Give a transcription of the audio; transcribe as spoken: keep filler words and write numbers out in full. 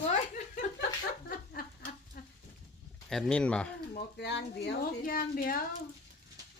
แอดมินบ่ หมกอย่างเดียว หมกอย่างเดียว